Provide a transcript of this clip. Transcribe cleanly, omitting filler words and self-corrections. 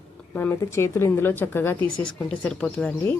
మనమైతే చేతులు ఇందులో చక్కగా తీసేసుకుంటే సరిపోతుందండి.